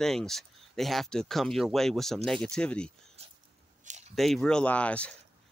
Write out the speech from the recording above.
things, they have to come your way with some negativity. They realize